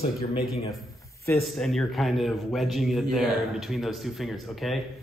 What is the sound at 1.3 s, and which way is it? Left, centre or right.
Speech, centre.